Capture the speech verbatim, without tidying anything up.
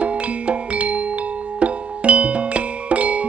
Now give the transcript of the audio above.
(no speech)